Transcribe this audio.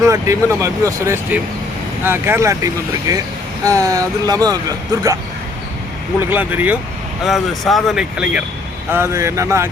Team நம்ம அபிவா Suresh team, Kerala team வந்திருக்கு. அது இல்லாமல் துர்கா உங்களுக்கெல்லாம் தெரியும், அதாவது சாதனை கலைஞர். அதாவது என்னென்னா